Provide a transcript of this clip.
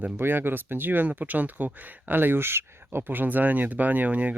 Bo ja go rozpędziłem na początku, ale już oporządzanie, dbanie o niego.